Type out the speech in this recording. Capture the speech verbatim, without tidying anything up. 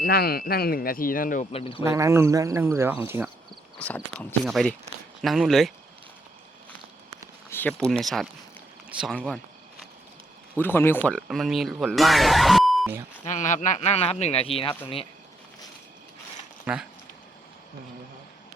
นั่งนั่งหนึ่งนาทีนั่งดูมันเป็น นั่งนั่งนู่นนั่งนั่งนู่นเลยว่าของจริงอ่ะสัตว์ของจริงอ่ะไปดินั่งนู่นเลยเชี่ยปุนในสัตว์สอนก่อนอุ้ยทุกคนมีขวดมันมีขวดเหล้านี่ครับ นั่งนะครับนั่งนั่งนะครับหนึ่งนาทีนะครับตรงนี้ นะ